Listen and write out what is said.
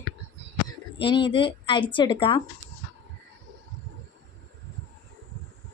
ഇനി ഇത് അരിച്ചെടുക്കാം.